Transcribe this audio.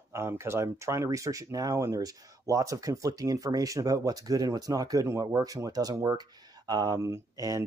because I'm trying to research it now, and there's lots of conflicting information about what's good and what's not good and what works and what doesn't work. And